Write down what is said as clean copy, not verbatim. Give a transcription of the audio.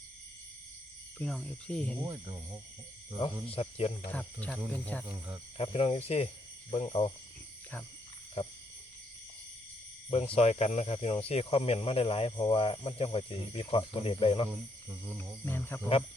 พี่น้อง FC เห็น โอ้ยตัวหกตัว เอา ศูนย์ ชัดเจนบัด ครับชัด ตัวศูนย์ เป็นชัด หกครับ ครับพี่น้อง FC เบิ่งเอา ครับ ครับ เบิ่งซอยกันนะครับ พี่น้องซี่คอมเมนต์มาได้หลายเพราะว่ามันจังค่อยสิวิเคราะห์ตัวเลขได้เนาะ ตัว06 แม่นครับผม ครับ